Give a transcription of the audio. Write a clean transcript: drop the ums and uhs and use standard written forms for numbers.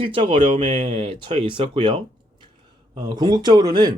실적 어려움에 처해 있었고요. 궁극적으로는